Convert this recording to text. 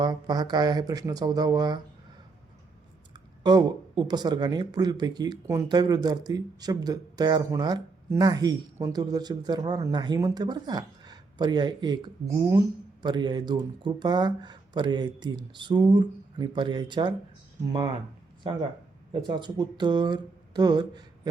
पहा काय आहे प्रश्न 14वा. अव उपसर्गाने पुढीलपैकी कोणता विरुद्धार्थी शब्द तयार होणार नाही? कोणता विरुद्धार्थी शब्द तयार होणार नाही म्हणते बरं का. पर्याय 1 गुण, पर्याय 2 कृपा, पर्याय 3 सूर आणि पर्याय 4 मान. सांगा याचं अचूक उत्तर. तर.